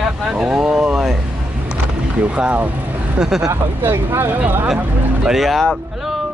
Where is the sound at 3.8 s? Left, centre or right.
Right.